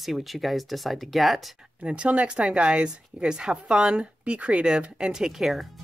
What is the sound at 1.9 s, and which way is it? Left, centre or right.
A woman's voice, right.